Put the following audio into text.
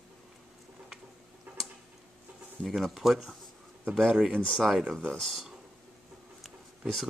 And you're going to put the battery inside of this. Basically,